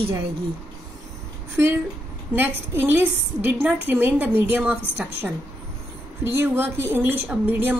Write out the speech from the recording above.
जाएगी। फिर next, English did not remain the medium of instruction. फिर ये हुआ कि इंग्लिश अब मीडियम।